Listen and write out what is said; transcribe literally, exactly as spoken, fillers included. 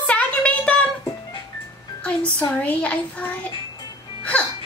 Sad you made them? I'm sorry, I thought... Huh.